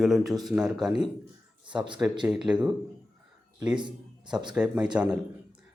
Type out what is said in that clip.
వీడియోలను చూస్తున్నారు కానీ సబ్స్క్రైబ్ చేయట్లేదు. Please subscribe my channel.